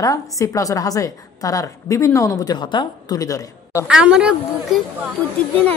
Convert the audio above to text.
তারা সি প্লাসর হাছে তারার বিভিন্ন অনুভূতির হতা তুলি ধরে। আমরা বুকে প্রতিদিন।